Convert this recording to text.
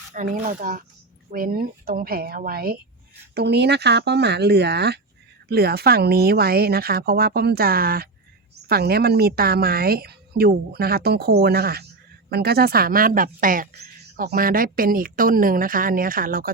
อันนี้เราจะเว้นตรงแผลเอาไว้ ตรงนี้นะคะป้อมหมาเหลือฝั่งนี้ไว้นะคะ เพราะว่าป้อมจะ ฝั่งนี้มันมีตาไม้อยู่นะคะ ตรงโคนนะคะ มันก็จะสามารถแบบแตกออกมาได้เป็นอีกต้นหนึ่งนะคะ อันนี้ค่ะเราก็